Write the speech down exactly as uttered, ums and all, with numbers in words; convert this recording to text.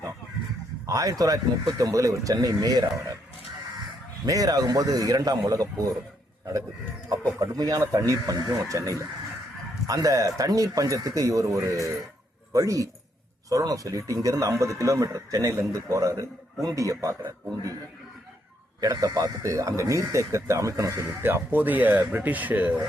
தான். ஆயிரத்தி தொள்ளாயிரத்தி முப்பத்தி ஒன்பதுல இவர் சென்னை மேயர் ஆகிறார். மேயர் ஆகும்போது இரண்டாம் உலகப் போர் நடக்குது. அப்போ கடுமையான தண்ணீர் பஞ்சம் சென்னையில். அந்த தண்ணீர் பஞ்சத்துக்கு இவர் ஒரு வழி சொல்லணும் சொல்லிட்டு இங்கிருந்து ஐம்பது கிலோமீட்டர் சென்னையிலேருந்து போறாரு. பூண்டியை பார்க்குறாரு. பூண்டி இடத்த பார்த்துட்டு அங்கே நீர்த்தேக்கத்தை அமைக்கணும் சொல்லிட்டு அப்போதைய பிரிட்டிஷ்.